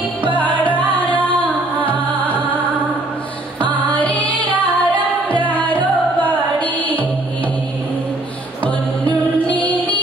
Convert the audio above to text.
പാടാനാ ആരീരാരം രാരോ പാടി പൊന്നുണ്ണി.